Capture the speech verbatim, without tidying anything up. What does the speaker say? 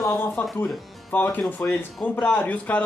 A fatura. Falava que não foi eles que compraram e os caras.